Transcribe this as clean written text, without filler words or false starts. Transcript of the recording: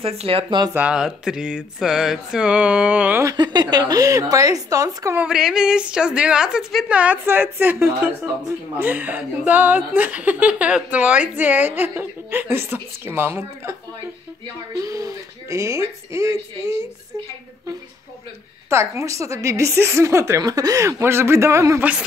Лет назад, 30. По эстонскому времени сейчас 12:15. Да, эстонский мамонт родился. Да, твой день. Эстонский мамонт. Ить, ить, ить. Так, мы что-то BBC смотрим. Может быть, давай мы поставим.